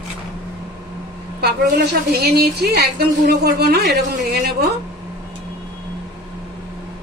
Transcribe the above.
পাঁপড়গুলো সব ভেঙে নিয়েছি, একদম গুঁড়ো করবো না, এরকম ভেঙে নেব।